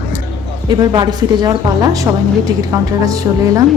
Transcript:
এবার বাড়ি ফিরে যাওয়ার পালা, সবাই মিলে টিকিট কাউন্টারের কাছে চলে এলাম।